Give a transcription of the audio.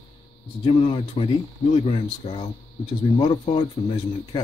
It's a Gemini 20 milligram scale which has been modified for measurement.